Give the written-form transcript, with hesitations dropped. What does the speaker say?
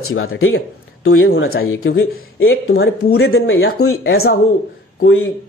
अच्छी बात है, ठीक है। तो ये होना चाहिए, क्योंकि एक तुम्हारे पूरे दिन में या कोई ऐसा हो, कोई।